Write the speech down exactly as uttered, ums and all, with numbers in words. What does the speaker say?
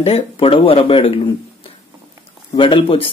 అంటే పొడవు అరవై అడుగులు, వెడల్పు వచ్చి.